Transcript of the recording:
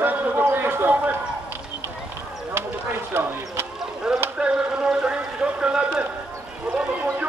Moet op één staan. Ja, moet op één staan hier. En dan moet Tijmen van Nooit nog eventjes op gaan letten. Want anders wordt